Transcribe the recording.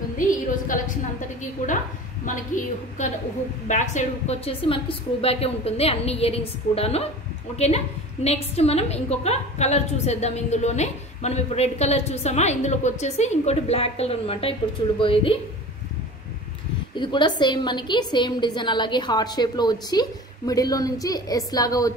ఉంది. ఈరోజు కలెక్షన్ అంతటికీ కూడా మనకి hook back side hook వచ్చేసి మనకి స్క్రూ బ్యాకే ఉంటుంది అన్ని ఇయర్ రింగ్స్ కూడాను. ఓకేనా? నెక్స్ట్ మనం ఇంకొక కలర్ చూసేద్దాం. ఇందులోనే మనం ఇప్పుడు రెడ్ కలర్ చూసామా, ఇందులోకి వచ్చేసి ఇంకోటి బ్లాక్ కలర్ అనమాట. ఇప్పుడు చూడబోయేది ఇది కూడా సేమ్ మనకి సేమ్ డిజైన్, అలాగే హార్ట్ షేప్లో వచ్చి మిడిల్లో నుంచి ఎస్ లాగా.